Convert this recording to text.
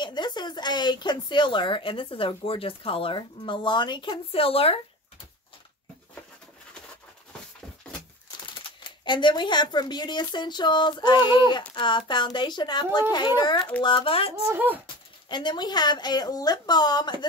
This is a concealer, and this is a gorgeous color. Milani Concealer. And then we have from Beauty Essentials a foundation applicator. Love it. And then we have a lip balm.